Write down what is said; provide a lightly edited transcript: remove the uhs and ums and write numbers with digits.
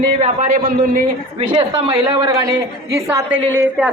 व्यापारी बंधूंनी, विशेषतः महिला वर्गाने जी साथ दिलेली त्या.